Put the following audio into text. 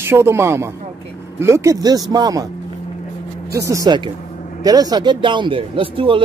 Show the mama. Okay. Look at this mama. Just a second. Teresa, get down there. Let's do a little.